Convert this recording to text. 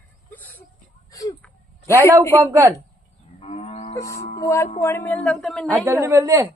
જાય હું કામ કર. હું હાલ પોણી મેલ દઉં, તમે નહીં. આ જલ્દી મેલ દે.